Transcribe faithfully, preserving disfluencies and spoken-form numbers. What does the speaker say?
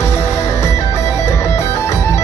(no speech)